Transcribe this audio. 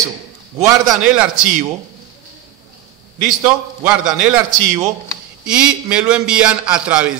Guardan el archivo, ¿listo? Guardan el archivo y me lo envían a través